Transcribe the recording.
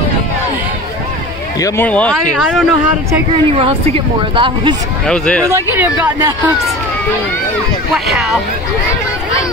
You got more luck. I don't know how to take her anywhere else to get more. That was it. We're lucky to have gotten those. Wow.